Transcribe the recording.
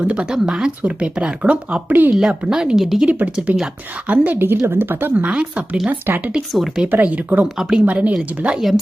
வந்து பார்த்தா மேக்ஸ் ஒரு பேப்பராக இருக்கணும். அப்படி இல்லை அப்படின்னா நீங்கள் டிகிரி படிச்சிருப்பீங்களா, அந்த டிகிரியில் வந்து பார்த்தா மேக்ஸ் அப்படின்னா ஸ்டாட்டிஸ்டிக்ஸ் ஒரு பேப்பராக இருக்கணும் அப்படிங்கிற மாதிரியான எலிஜிபிள் தான்.